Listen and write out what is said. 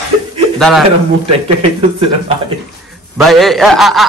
দাঁড়া, মুখটা একটা খাইতেছে রে ভাই। ভাই।